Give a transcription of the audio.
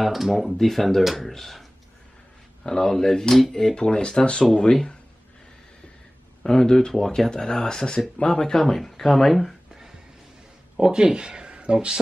Mon Defenders. Alors, la vie est pour l'instant sauvée. 1, 2, 3, 4. Alors, ça c'est... Ah, ben quand même, quand même. OK. Donc, ça,